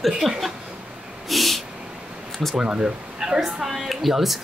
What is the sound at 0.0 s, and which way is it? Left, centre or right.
Speech, centre.